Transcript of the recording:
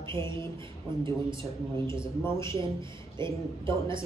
Pain when doing certain ranges of motion. They don't necessarily